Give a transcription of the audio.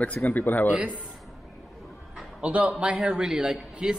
Mexican people have a... This. Although my hair really, like, his.